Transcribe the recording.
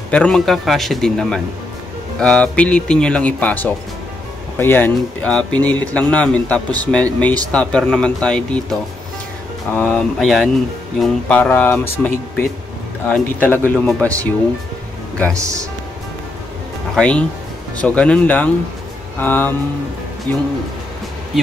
Pero magkakasya din naman. Pilitin nyo lang ipasok. Okay, yan. Pinilit lang namin. Tapos may stopper naman tayo dito. Ayan, yung para mas mahigpit, hindi talaga lumabas yung gas. Okay? So, ganun lang. Yung